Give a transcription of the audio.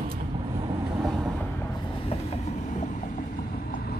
(no speech)